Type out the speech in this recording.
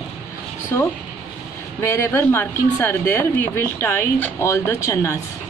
So wherever markings are there, we will tie all the channas.